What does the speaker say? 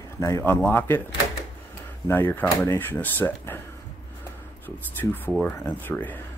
Now you unlock it. Now your combination is set. So it's 2, 4, and 3.